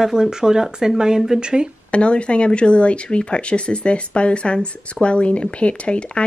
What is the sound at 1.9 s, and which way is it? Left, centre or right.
Speech, left.